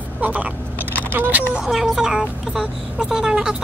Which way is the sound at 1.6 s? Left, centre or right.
Centre.